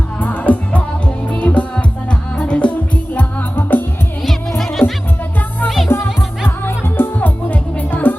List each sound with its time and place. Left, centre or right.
0.2 s music: left
3.2 s music: left
4.3 s music: centre
6.7 s music: left
7.2 s music: left